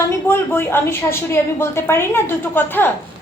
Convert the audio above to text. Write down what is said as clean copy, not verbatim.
আমি বলবোই, আমি শাশুড়ি, আমি বলতে পারি না দুটো কথা?